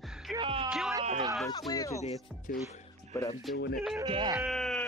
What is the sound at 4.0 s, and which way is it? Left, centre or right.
Speech, centre.